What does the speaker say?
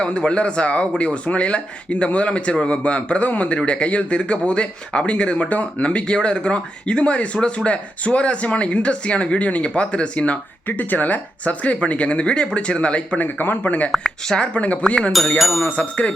வந்து வல்லரசு ஆகக்கூடிய ஒரு சூழ்நிலையில் இந்த முதலமைச்சர் பிரதம மந்திரியுடைய கையெழுத்து இருக்க போகுது அப்படிங்கிறது மட்டும் நம்பிக்கையோடு இருக்கிறோம். இது மாதிரி சுட சுட சுவாரஸ்யமான இன்ட்ரெஸ்டிங்கான வீடியோ நீங்கள் பார்த்து ரசிக்கணும் டிட்டு சேனலை சப்ஸ்கிரைப் பண்ணிக்கோங்க. இந்த வீடியோ பிடிச்சிருந்தா லைக் பண்ணுங்கள், கமெண்ட் பண்ணுங்கள், ஷேர் பண்ணுங்கள். புதிய நண்பர்கள் யாரும் சப்ஸ்கிரைப்.